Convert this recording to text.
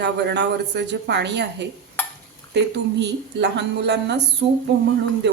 या वरणावरचं जे पाणी आहे ते तुम्ही लहान मुलांना सूप म्हणून देऊ.